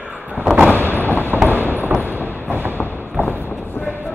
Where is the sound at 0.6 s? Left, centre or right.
Left.